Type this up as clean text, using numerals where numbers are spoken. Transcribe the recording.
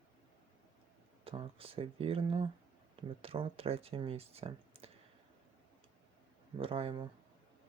Так, все вірно. Дмитро, третє місце. Обираємо.